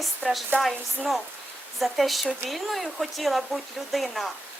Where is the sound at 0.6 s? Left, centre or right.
Centre.